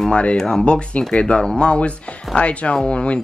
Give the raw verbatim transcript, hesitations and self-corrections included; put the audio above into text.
Mare unboxing, că e doar un mouse. Aici un.